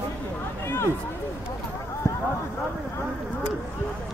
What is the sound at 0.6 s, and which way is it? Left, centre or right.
Speech, left.